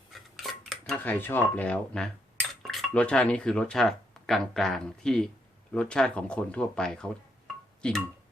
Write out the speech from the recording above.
ถ้าใครชอบแล้วนะ รสชาตินี้คือรสชาติกลางๆที่รสชาติของคนทั่วไปเขา กิน